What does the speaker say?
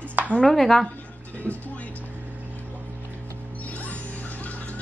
Uống nước đi con.